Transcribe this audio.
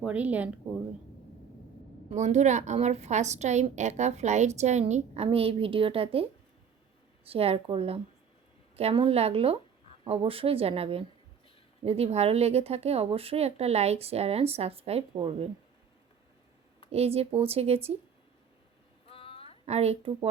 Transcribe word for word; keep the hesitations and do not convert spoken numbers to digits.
পরেই ল্যান্ড করবে। বন্ধুরা, আমার ফার্স্ট টাইম একা ফ্লাইট জার্নি আমি এই ভিডিওটাতে শেয়ার করলাম। কেমন লাগলো অবশ্যই জানাবেন। যদি ভালো লেগে থাকে অবশ্যই একটা like, share and subscribe করবেন। এই যে পৌঁছে গেছি, আর একটু পর।